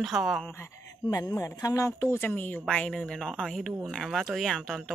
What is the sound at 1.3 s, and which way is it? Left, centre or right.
Speech, left.